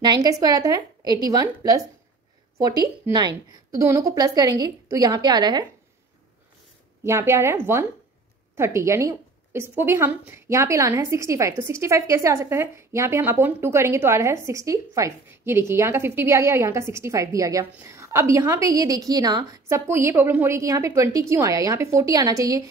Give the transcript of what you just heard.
9 का स्क्वायर आता है 81 प्लस 49, तो दोनों को प्लस करेंगे तो यहाँ पे आ रहा है 130, यानी इसको भी हम यहाँ पे लाना है 65। तो 65 कैसे आ सकता है, यहाँ पे हम अपॉन 2 करेंगे तो आ रहा है 65। ये देखिए यहाँ का 50 भी आ गया, यहाँ का 65 भी आ गया। अब यहाँ पे ये देखिए ना, सबको ये प्रॉब्लम हो रही है कि यहाँ पे 20 क्यों आया, यहाँ पे 40 आना चाहिए।